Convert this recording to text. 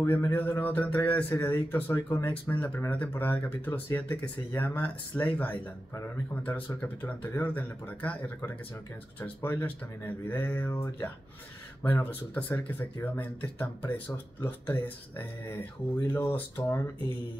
Bienvenidos de nuevo a otra entrega de Seriadictos, hoy con X-Men, la primera temporada del capítulo 7 que se llama Slave Island. Para ver mis comentarios sobre el capítulo anterior, denle por acá y recuerden que si no quieren escuchar spoilers, también el video ya. Bueno, resulta ser que efectivamente están presos los tres, Júbilo, Storm y